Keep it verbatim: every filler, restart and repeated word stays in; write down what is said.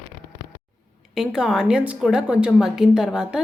ఇంకా ఆనియన్స్ కూడా కొంచెం మగ్గిన తర్వాత.